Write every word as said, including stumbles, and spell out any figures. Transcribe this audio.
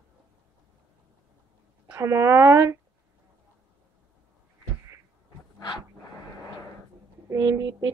Come on. Maybe.